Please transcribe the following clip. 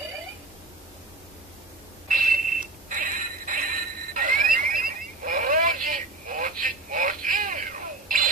(no speech)